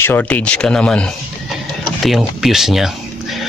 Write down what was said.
Shortage ka naman. Ito yung fuse niya.